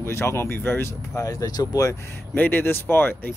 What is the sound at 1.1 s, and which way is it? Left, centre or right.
Speech, left.